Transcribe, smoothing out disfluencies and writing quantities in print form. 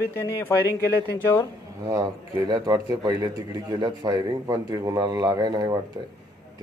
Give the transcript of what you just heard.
त्यांनी फायरिंग केले त्यांच्यावर. हा, केल्यात वाटते, पहिले तिकडे केल्यात फायरिंग, पण ते कुणाला लागाय नाही वाटतंय.